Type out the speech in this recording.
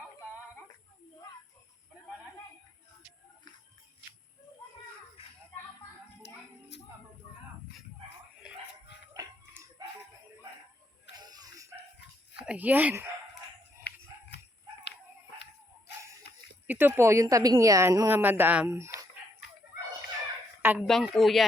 Ayan. Ito po, yung tabing yan, mga madam. Agbang po yan.